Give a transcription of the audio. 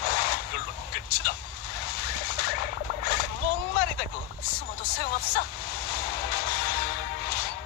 이걸로 끝이다. 목마르다고 숨어도 소용없어.